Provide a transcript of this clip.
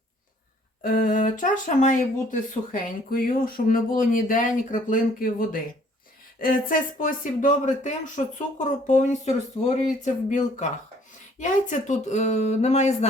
Чаша має бути сухенькою, щоб не було ніде ні краплинки води. Цей спосіб добрий тим, що цукор повністю розтворюється в білках. Яйця тут немає значення.